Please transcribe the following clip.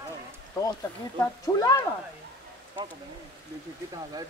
Todo está aquí, está chulada. De chiquitas.